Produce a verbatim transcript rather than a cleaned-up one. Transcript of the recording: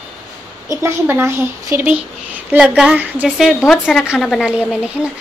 इतना ही बना है, फिर भी लगा जैसे बहुत सारा खाना बना लिया मैंने, है ना।